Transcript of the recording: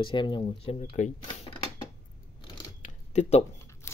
Xem nha mọi người, xem rất kỹ. Tiếp tục.